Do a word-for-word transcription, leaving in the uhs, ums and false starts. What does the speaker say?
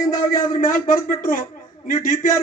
ಅವಾಗ ಅದ್ರ ಮ್ಯಾಲ ಬರ್ದ್ ಬಿಟ್ರು, ನೀವು D P R.